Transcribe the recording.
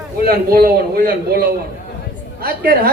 ઓલાને બોલાવવાનું, ઓલાને બોલાવવાનું. હાથ કર.